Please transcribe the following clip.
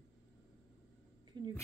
Can you